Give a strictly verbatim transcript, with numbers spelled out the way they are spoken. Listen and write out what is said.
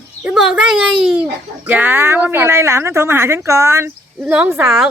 จะบอกได้ไง อย่าว่ามีอะไรหลามต้องโทรมาหาฉันก่อน น้องสาว